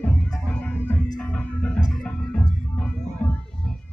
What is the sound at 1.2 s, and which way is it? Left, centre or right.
Music, left.